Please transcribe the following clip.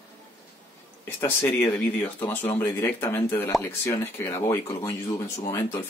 Esta serie de vídeos toma su nombre directamente de las lecciones que grabó y colgó en YouTube en su momento el